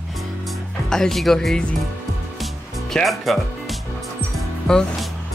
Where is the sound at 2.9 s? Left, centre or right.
Centre.